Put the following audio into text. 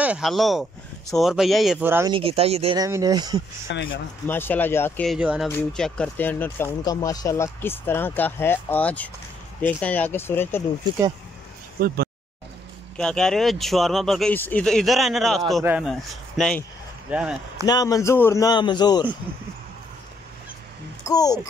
Hello 100 रुपया ये पूरा भी नहीं किया, ये देना भी नहीं। माशाल्लाह जाके जो है ना व्यू चेक करते हैं टाउन का, माशाल्लाह किस तरह का है आज। देखते हैं जाके, सूरज तो डूब चुका है। क्या कह रहे हो? शवारमा बर्गर इधर है ना रात को रहना नहीं रहना ना मंजूर, ना मंजूर। गो।